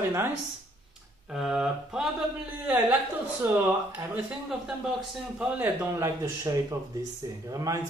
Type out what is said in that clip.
Very nice. Probably I liked also everything of the unboxing. Probably I don't like the shape of this thing. It reminds